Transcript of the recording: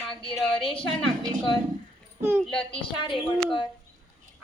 मागीर रेशा नागवेकर, लतिशा रेवणकर.